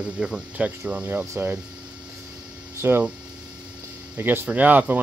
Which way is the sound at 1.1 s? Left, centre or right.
Right.